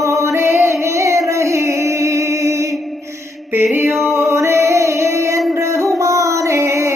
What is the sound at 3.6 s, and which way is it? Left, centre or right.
Music, right.